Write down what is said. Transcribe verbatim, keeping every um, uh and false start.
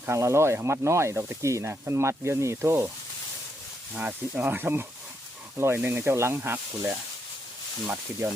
ข้างละร้อยมัดน้อยดอกตะกี้นะคันมัดเดี๋ยวนี้โธ่ ห้าสิบ ร้อยหนึ่งเจ้าหลังหักคุณแหละ มัดคือเดียว.